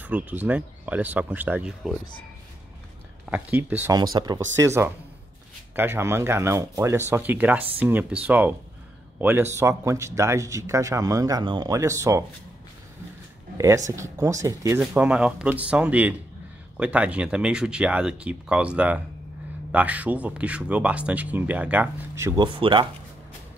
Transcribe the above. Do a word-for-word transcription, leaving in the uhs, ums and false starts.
Frutos, né? Olha só a quantidade de flores. Aqui, pessoal, vou mostrar pra vocês, ó. Cajamanga não. Olha só que gracinha, pessoal. Olha só a quantidade de cajamanga não. Olha só. Essa aqui com certeza foi a maior produção dele. Coitadinha, tá meio judiada aqui por causa da, da chuva, porque choveu bastante aqui em B H. Chegou a furar.